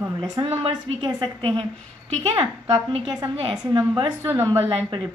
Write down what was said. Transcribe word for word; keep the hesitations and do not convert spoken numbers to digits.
हम rational numbers भी कह सकते हैं, ठीक है ना। तो आपने क्या समझा, ऐसे नंबर्स जो नंबर लाइन पर।